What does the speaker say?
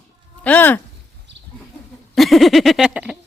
เออ